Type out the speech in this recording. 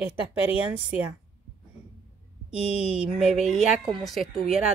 esta experiencia y me veía como si estuviera